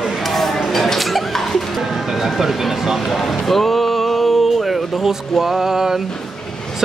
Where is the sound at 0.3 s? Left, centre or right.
Centre.